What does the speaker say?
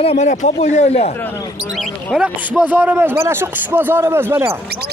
Mana popugaylar. Mana qush bozorimiz, mana shu qush bozorimiz mana.